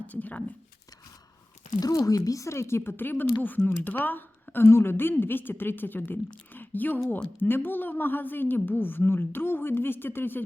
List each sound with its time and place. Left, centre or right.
0.1 s speech: left
1.8 s speech: left